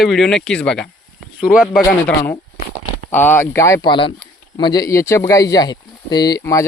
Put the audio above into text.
Video नक्कीच बघा. सुरुवात बघा मित्रांनो, गाय पालन म्हणजे HF गाई जे आहेत ते माझ्या.